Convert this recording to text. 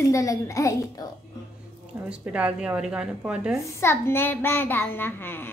सुंदर लग रहा है ये तो। अब इस पे डाल दिया ओरिगानो पाउडर। सबने में डालना है।